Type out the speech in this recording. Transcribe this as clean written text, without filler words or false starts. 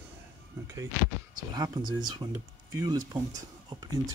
Okay, so what happens is when the fuel is pumped up into